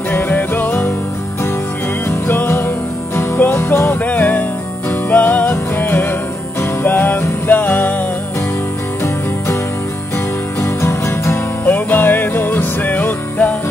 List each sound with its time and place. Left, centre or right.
0.1 s music: left
2.0 s music: left
10.6 s music: left
11.6 s music: left